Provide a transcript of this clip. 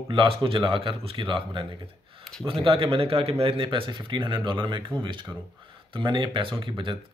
लाश को जलाकर उसकी राख बनाने के थे। तो उसने कहा कि मैंने कहा कि मैं इतने पैसे $1500 में क्यों वेस्ट करूं, तो मैंने ये पैसों की बचत।